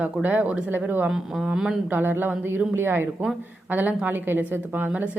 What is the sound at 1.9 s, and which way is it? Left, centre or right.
A woman's voice, right.